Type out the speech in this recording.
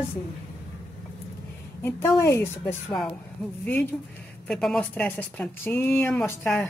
Então é isso, pessoal. O vídeo foi para mostrar essas plantinhas, mostrar.